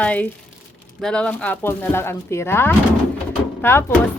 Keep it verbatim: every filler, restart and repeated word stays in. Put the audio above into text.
Ay, dalawang apple na lang ang tira. Tapos,